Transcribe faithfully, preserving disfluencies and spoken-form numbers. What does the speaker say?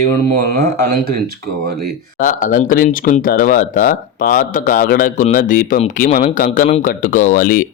దేవుని మూలన అలంకరించుకోవాలి. అలంకరించుకున్న తర్వాత పాత కాగడాకున్న దీపంకి మనం కంకణం కట్టుకోవాలి.